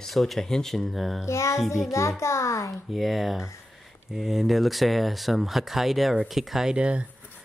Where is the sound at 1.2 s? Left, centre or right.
Left.